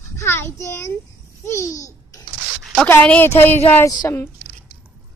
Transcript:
Hide and seek. Okay, I need to tell you guys some.